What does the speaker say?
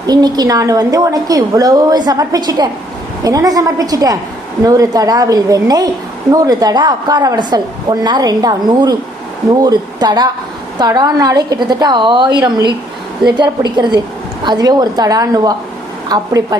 இன்னைக்கு நான் வந்து உனக்கு இவ்வளோ சமர்ப்பிச்சிட்டேன். என்னென்ன சமர்ப்பிச்சிட்டேன்? 100 தடாவில் வெண்ணெய், 100 தடா அக்கார வடசல், 1 2 100 100 தடா. தடானாலே கிட்டத்தட்ட 1000 லிட்டர் பிடிக்கிறது. அதுவே ஒரு தடான்னுவா. அப்படி.